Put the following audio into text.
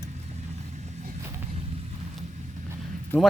หนูมา